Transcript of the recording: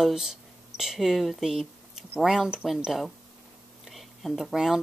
To the round window, and the round